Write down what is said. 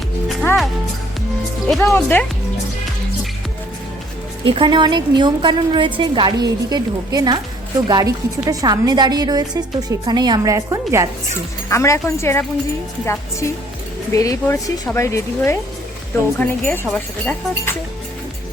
হ্যাঁ, এটার মধ্যে এখানে অনেক নিয়মকানুন রয়েছে, গাড়ি এইদিকে ঢোকে না, তো গাড়ি কিছুটা সামনে দাঁড়িয়ে রয়েছে, তো সেখানেই আমরা এখন যাচ্ছি। আমরা এখন চেরাপুঞ্জি যাচ্ছি, বেরিয়ে পড়েছি সবাই রেডি হয়ে, তো ওখানে গিয়ে সবার সাথে দেখা হচ্ছে।